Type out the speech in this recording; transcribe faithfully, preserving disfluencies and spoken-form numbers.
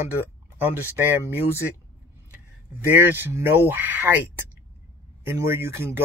Under, understand music, there's no height in where you can go.